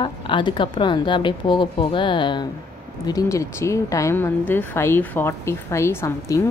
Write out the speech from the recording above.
அதுக்கப்புறம் வந்து அப்படியே போக போக விடிஞ்சிருச்சு. டைம் வந்து 5:45 சம்திங்.